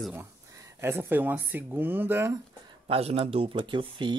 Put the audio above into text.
Uma. Essa foi uma segunda página dupla que eu fiz.